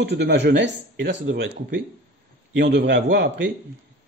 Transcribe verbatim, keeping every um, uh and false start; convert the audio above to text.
De ma jeunesse, et là ça devrait être coupé, et on devrait avoir après.